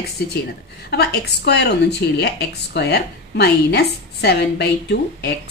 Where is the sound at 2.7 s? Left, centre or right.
Left.